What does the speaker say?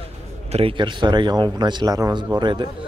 Tracker so'ragan obunachilarimiz bor edi.